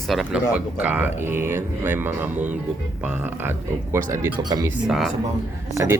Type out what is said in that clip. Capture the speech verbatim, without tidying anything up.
Sarap ng pagkain, may mga munggo pa at of course andito kami sa andito.